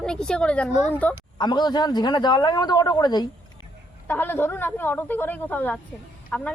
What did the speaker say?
আপনি কিসে করে যান বলুন তো? আমাকে তো যেখানে যেখানে যাওয়ার লাগে আমি তো অটো করে যাই। তাহলে ধরুন আপনি অটোতে করেই কোথাও যাচ্ছেন, আপনাকে।